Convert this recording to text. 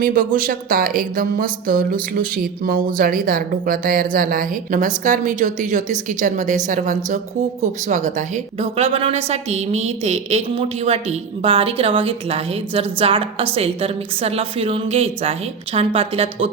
तुम्ही बघू शकता, एकदम मस्त लुसलुशीत मऊ जाळीदार ढोकळा तयार झाला आहे. नमस्कार, मी ज्योती, ज्योतिष किचनमध्ये सर्वांचं खूप खूप स्वागत आहे. ढोकळा बनवण्यासाठी मी इथे एक मोठी वाटी बारीक रवा घेतला आहे. जर जाड असेल तर मिक्सरला फिरवून घ्यायचा आहे. छान पातेल्यात.